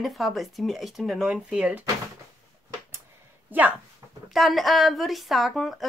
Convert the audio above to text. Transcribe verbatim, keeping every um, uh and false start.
Eine Farbe ist, die mir echt in der neuen fehlt. Ja, dann äh, würde ich sagen,